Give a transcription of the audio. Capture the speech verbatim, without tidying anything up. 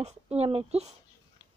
Y ametistas.